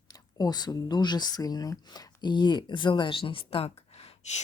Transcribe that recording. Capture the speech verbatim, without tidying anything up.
Осуд дуже сильний. І залежність, так.